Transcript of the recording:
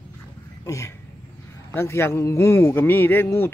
นี่ ลางเทื่องูก็มีเด้ งู